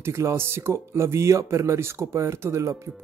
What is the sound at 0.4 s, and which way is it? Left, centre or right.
Speech, right.